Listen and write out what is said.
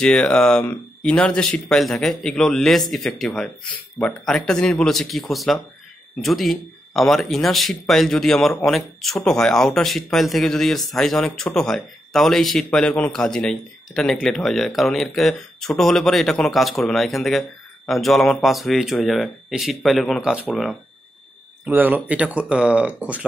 যে ইনার যে sheet pile থাকে এগুলো লেস ইফেক্টিভ হয়। বাট আরেকটা জিনিস বলেছে কি খোসলা, যদি আমার inner sheet pile যদি আমার অনেক ছোট হয়, outer sheet pile থেকে যদি এর সাইজ অনেক ছোট হয়, তাহলে এই শিট পাইলের কোনো কাজই নেই, এটা নেগলেক্ট হয়ে যায়। কারণ এরকে ছোট হলে পরে এটা কোনো কাজ করবে না, এখান থেকে জল আমার পাস হয়েই চলে যাবে, এই শিট পাইলের কোনো কাজ করবে না। বোঝা গেল? এটা খোসলা।